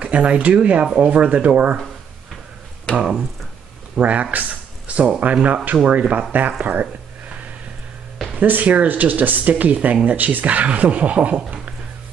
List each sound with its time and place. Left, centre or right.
0.0 s speech: right
3.0 s speech: centre
4.0 s speech: right
8.4 s speech: right